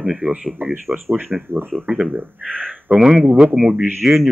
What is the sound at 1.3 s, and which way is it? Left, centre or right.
Speech, centre.